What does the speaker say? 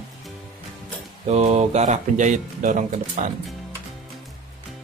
Tuh, ke arah penjahit, dorong ke depan.